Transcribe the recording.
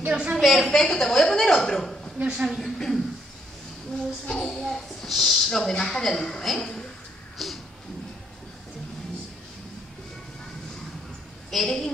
Yo sabía. Perfecto, te voy a poner otro. Yo sabía. No sabía. Shh, los demás calladitos, ¿eh? Eres